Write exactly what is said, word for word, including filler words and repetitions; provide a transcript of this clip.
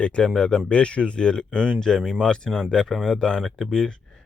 Eklemlerden beş yüz yıl önce Mimar Sinan depremine dayanıklı bir